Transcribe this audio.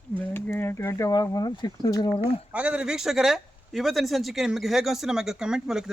ಬೆಳಗ್ಗೆ 8 ಗಂಟೆ ಒಳಗೆ ಬಂದ್ರೆ ಸಿಗ್ತದ್ರಿ ಅವರು. ಹಾಗಾದರೆ ವೀಕ್ಷಕರೇ, ಇವತ್ತಿನ ಸಂಚಿಕೆ ನಿಮಗೆ ಹೇಗೆ ಅನಿಸ್ತು ನಮಗೆ ಕಮೆಂಟ್ ಮೂಲಕ.